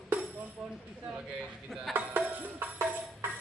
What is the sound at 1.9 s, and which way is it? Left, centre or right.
Music, right.